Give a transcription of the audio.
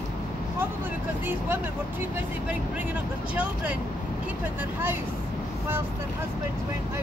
Probably because these women were too busy bringing up their children, keeping their house, whilst their husbands went out.